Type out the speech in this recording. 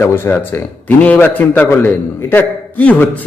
বসে আছে। তিনি এবার চিন্তা করলেন, এটা কি হচ্ছে?